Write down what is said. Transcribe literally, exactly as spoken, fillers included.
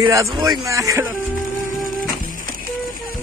ओइ।